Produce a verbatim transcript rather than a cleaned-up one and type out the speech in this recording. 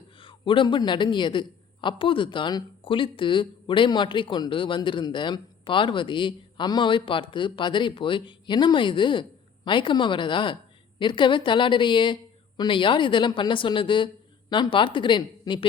உடம்பு நடுங்கியது. அப்போது தான் குளித்து உடை மாற்றி கொண்டு வந்திருந்த பார்வதி அம்மாவை பார்த்து பதறிப்போய், என்னம்மா இது, மயக்கமா வரதா? நிற்கவே தள்ளாடுறியே, உன்னை யார் இதெல்லாம் பண்ண சொன்னது? நான் பார்த்துக்கிறேன், நீ.